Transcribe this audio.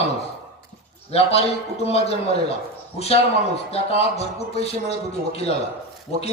माणूस, व्यापारी कुटुंबात जन्मलेला हुशार माणूस. त्या काळात भरपूर पैसे मिळत होते वकिलाला. वकील.